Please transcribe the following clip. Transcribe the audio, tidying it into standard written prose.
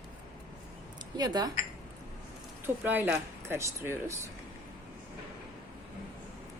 Ya da toprağıyla karıştırıyoruz.